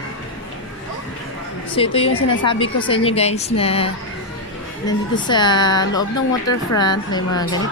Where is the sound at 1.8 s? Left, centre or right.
Centre.